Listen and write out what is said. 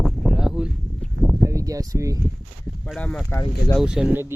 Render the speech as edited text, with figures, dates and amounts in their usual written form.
રાહુલ આવી ગયા છે પડામાં, કારણ કે જવું છે નદી.